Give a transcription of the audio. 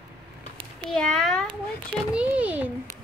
Yeah, what you need?